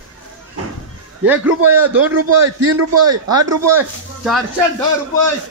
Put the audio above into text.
1 रुपये, 2 रुपये, 3 रुपये, 8 रुपये, 410 रुपये.